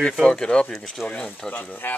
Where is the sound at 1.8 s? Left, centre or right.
Left.